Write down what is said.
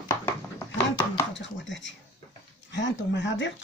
ها أنتم اخوتي خواتاتي، ها أنتم هذه.